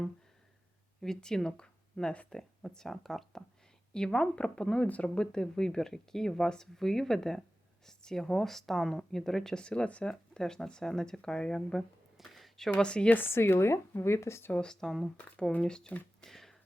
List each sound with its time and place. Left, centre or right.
1.0 s speech: centre
3.9 s speech: centre
9.6 s speech: left
12.1 s a sound: centre
12.8 s a woman's voice: centre
13.2 s speech: left
14.5 s speech: centre
16.2 s a sound: centre